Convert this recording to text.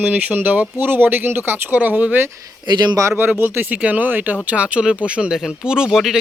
Combination দেওয়া, পুরো body কিন্তু কাজ করা হবে। এই যে আমি বারবার বলতেছি কেন, এটা হচ্ছে আঁচলের পোর্শন। দেখেন পুরো বডিটা।